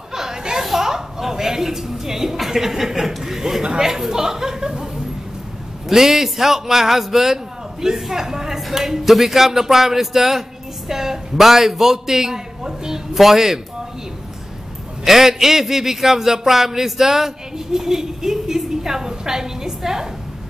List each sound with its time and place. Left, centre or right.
0.1 s a sound: centre
0.7 s a woman's voice: centre
3.8 s chuckle: centre
5.9 s a man's voice: centre
15.0 s a man's voice: centre